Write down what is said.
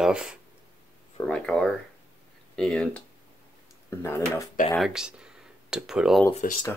Stuff for my car and not enough bags to put all of this stuff.